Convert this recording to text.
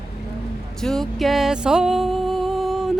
주께서.